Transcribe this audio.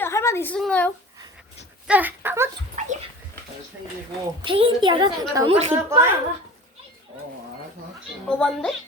할 말 있으신가요? 네, 너무 기뻐요. 생일이고. 생일이어서 너무 기뻐요. 어, 알아서. 어, 맞네?